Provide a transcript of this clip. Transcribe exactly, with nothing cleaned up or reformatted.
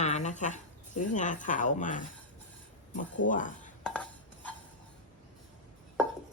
นะคะ ซื้องาขาวมา มาคั่ว